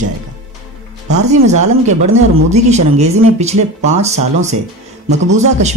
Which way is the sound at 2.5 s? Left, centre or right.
Centre.